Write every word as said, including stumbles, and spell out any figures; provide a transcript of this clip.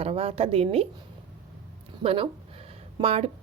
తర్వాత దీన్ని మనం మాడి.